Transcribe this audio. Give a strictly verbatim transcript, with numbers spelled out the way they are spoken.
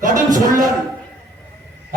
கடும் சொல்லன்.